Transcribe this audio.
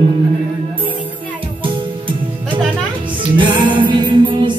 Sinabi mo.